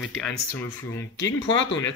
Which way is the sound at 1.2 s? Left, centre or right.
Left.